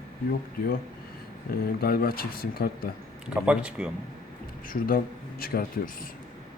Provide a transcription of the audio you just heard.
Yok diyor. Galiba çift sim kart da. Kapak çıkıyor mu? Şuradan çıkartıyoruz.